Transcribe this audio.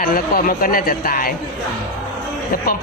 แล้วก็มันก็น่าจะตาย แต่ปอม